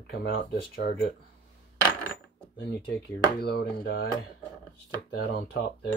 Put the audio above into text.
Come out, discharge it. Then you take your reloading die, stick that on top there.